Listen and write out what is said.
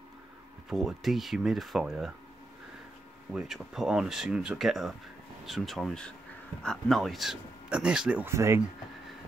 We bought a dehumidifier, which I put on as soon as I get up, sometimes at night. And this little thing